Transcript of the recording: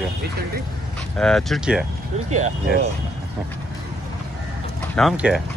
Which country? Türkiye. Turkey. Yes. नाम क्या है?